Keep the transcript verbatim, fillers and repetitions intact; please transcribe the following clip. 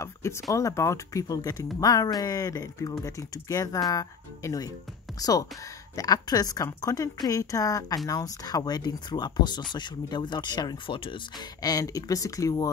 It's all about people getting married and people getting together. Anyway, so the actress come content creator announced her wedding through a post on social media without sharing photos, and it basically was.